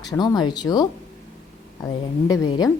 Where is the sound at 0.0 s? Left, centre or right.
Centre.